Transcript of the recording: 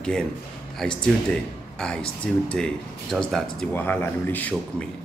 Again, I still dey, just that the wahala really shook me.